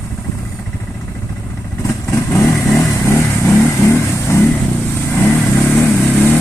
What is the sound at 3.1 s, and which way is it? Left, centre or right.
Vehicle, left.